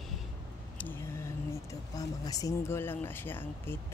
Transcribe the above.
Yan, ito pa, mga single lang na siya ang.